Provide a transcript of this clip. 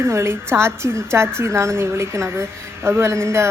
വിളി, ചാച്ചി ചാച്ചി എന്നാണ് നീ വിളിക്കണത്. അതുപോലെ നിന്റെ